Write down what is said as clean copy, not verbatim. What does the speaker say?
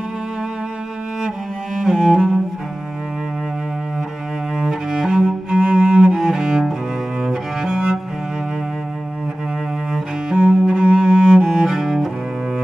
(no speech)